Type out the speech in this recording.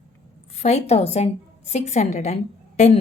5610.